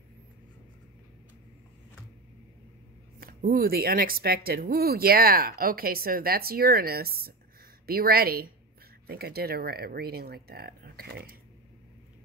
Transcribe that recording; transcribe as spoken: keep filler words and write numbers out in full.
Ooh, the unexpected. Ooh, yeah. Okay, so that's Uranus. Be ready. I think I did a, re- a reading like that. Okay.